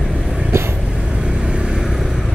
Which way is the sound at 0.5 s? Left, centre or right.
Right.